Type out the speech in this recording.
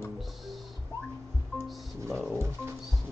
Slow.